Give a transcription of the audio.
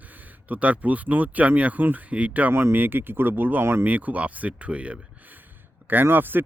তো তার প্রশ্ন হচ্ছে, আমি এখন এইটা আমার মেয়েকে কী করে বলবো, আমার মেয়ে খুব আপসেট হয়ে যাবে। কেন আপসেট?